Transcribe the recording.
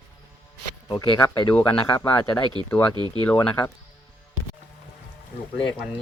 โอเคครับไปดูกันนะครับ ว่าจะได้กี่ตัวกี่กิโลนะครับ ลูกเลขวัน